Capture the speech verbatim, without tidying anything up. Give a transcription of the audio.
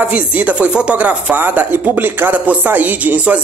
A visita foi fotografada e publicada por Said em suas